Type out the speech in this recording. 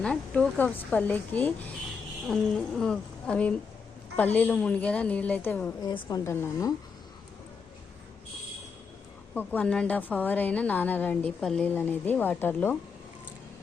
2 cups పల్లీకి అవి పల్లీలు మునిగేలా నీళ్ళైతే వేసుకుంటున్నాను. ఒక 1.5 అవర్ అయినా నానాలండి పల్లీలు అనేది వాటర్లో.